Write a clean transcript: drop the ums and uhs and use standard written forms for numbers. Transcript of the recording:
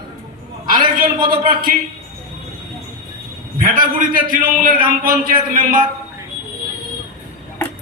আরেকজন পদপ্রার্থী ভেটাগুড়িতে তৃণমূলের গ্রাম পঞ্চায়েত মেম্বার।